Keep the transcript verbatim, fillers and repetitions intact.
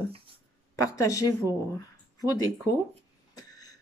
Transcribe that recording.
Partager vos, vos décos.